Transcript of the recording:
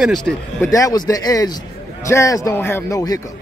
Finished it, but that was the edge. Jazz don't have no hiccup.